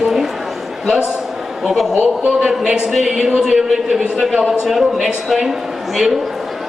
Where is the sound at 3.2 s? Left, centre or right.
Centre.